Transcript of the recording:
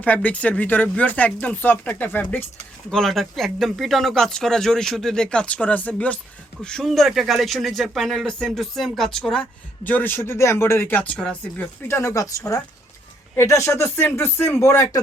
ফ্যাব্রিক্সের ভিতরে ভিউয়ার্স, একদম সফট একটা ফ্যাব্রিক্স, গলাটা একদম পিটানো কাজ করা, জরি সুতো দিয়ে কাজ করা আছে ভিউয়ার্স। খুব সুন্দর একটা কালেকশন। নিচের প্যানেলটা same to same কাজ করা, জরি সুতো দিয়ে এমব্রয়ডারি কাজ করা আছে ভিউয়ার্স, পিটানো কাজ করা। এটার সাথে same to same বড় একটা।